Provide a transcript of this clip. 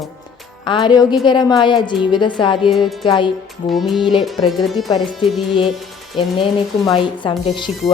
ആരോഗ്യകരമായ ജീവിത സാധ്യതയ്ക്കായി ഭൂമിയിലെ പ്രകൃതി പരിസ്ഥിതിയെ എന്നേക്കുമായി സംരക്ഷിക്കുക.